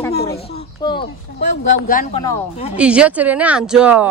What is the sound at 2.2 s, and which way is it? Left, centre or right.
Speech, centre.